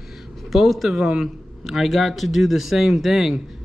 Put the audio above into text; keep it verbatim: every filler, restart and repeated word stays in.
Both of them, I got to do the same thing.